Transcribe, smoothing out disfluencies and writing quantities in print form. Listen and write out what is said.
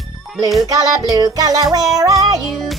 Blue color, blue color, where are you?